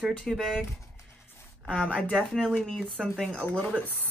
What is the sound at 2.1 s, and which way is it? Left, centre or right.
Speech, centre.